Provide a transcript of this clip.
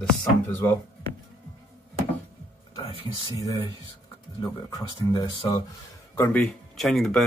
The sump as well. I don't know if you can see there, there's a little bit of crusting there. So I'm going to be changing the burner.